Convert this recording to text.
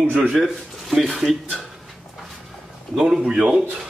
Donc je jette mes frites dans l'eau bouillante.